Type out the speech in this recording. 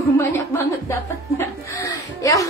Banyak banget dapatnya. Ya.